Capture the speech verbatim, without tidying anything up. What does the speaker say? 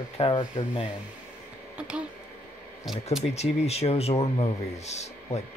Character name. Okay. And it could be T V shows or movies, like